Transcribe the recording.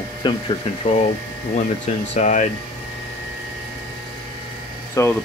Temperature control limits inside. So the